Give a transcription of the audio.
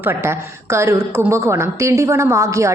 உட்பட்ட கரூர், கும்பகோணம், திண்டிவனம் ஆகிய